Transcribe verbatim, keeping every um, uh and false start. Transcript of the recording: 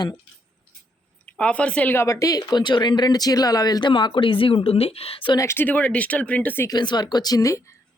Offer sale కాబట్టి కొంచెం రెండు రెండు చీరలు అలా వెళ్తే మాకు కూడా ఈజీగా ఉంటుంది. సో నెక్స్ట్ ఇది కూడా digital print sequence work వచ్చింది.